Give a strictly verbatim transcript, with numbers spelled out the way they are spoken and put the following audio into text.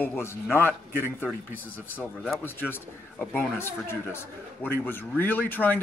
Was not getting thirty pieces of silver. That was just a bonus for Judas. What he was really trying